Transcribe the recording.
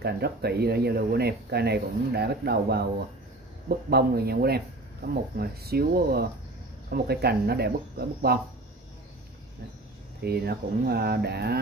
Cành rất kỹ để giao lưu của anh em. Cây này cũng đã bắt đầu vào bứt bông rồi nha quý anh em. Có một xíu, có một cái cành nó đã bứt bông thì nó cũng đã.